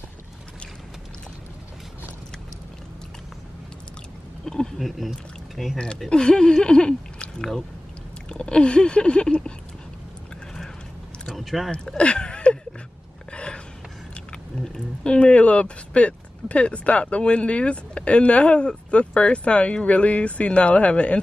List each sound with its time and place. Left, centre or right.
4.5 s speech: centre
4.7 s speech: centre
6.0 s speech: centre
8.3 s speech: left
11.2 s a sound: centre
12.0 s a sound: left
15.0 s speech: left